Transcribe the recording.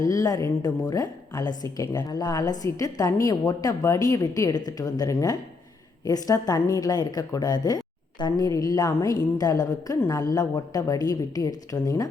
நல்லா 2 முறை அலசிக்கங்க. நல்லா அலசிட்டு தண்ணியை ஒட்ட வடியை விட்டு எடுத்துகிட்டு வந்துடுங்க. எக்ஸ்ட்ரா தண்ணீர்லாம் இருக்கக்கூடாது. தண்ணீர் இல்லாமல் இந்த அளவுக்கு நல்லா ஒட்டை வடியை விட்டு எடுத்துகிட்டு வந்தீங்கன்னா.